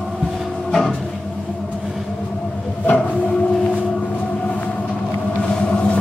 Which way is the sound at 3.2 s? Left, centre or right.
Centre.